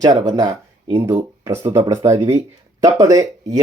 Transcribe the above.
ವಿಚಾರವನ್ನು ಇಂದು ಪ್ರಸ್ತುತಪಡಿಸ್ತಾ ಇದ್ದೀವಿ. ತಪ್ಪದೆ.